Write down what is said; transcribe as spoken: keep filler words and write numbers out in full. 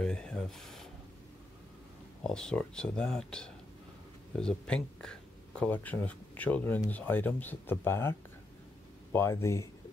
We have all sorts of that. There's a pink collection of children's items at the back by the